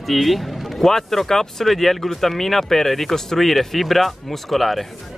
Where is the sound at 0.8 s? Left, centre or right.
Centre.